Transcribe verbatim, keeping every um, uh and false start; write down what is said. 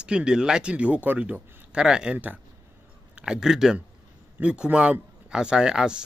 Skin dey lighten the whole corridor. Carry am enter. I greet them. Me kuma as I as.